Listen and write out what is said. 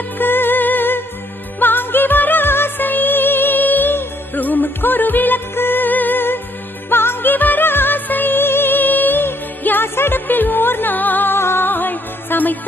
வாங்கி வர ஆசை, ரூமுக்கு ஒரு விளக்கு வாங்கி வர ஆசை, கேஸ் அடுப்பில் ஓர் நாள் சமைத்து.